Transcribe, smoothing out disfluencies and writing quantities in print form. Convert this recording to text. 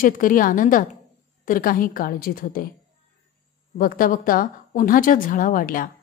शेतकरी आनंदात तर काही काळजीत होते. बघता बघता उन्हाच्या झळा वाढल्या.